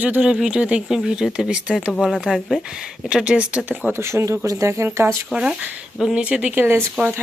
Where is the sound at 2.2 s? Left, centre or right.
Centre.